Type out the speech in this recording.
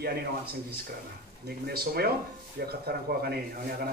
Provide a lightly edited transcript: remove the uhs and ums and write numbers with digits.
Iani an·ching gisik ra·na. Uni gimin ia somoio ia kattarangko agane, angni agana.